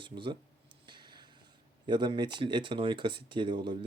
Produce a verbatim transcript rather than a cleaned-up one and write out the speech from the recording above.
Ya da metil etanoik asit diye de olabilir.